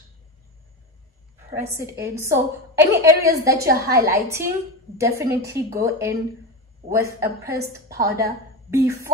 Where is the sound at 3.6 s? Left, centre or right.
Right.